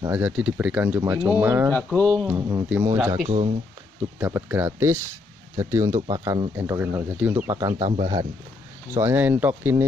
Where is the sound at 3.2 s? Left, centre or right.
Right.